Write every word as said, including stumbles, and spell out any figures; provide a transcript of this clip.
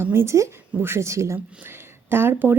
আমেজে বসেছিলাম। তারপরে।